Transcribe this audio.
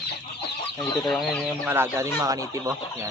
Nandito tayo ngayon yung mga alaga din mga kanitive oh. Yan.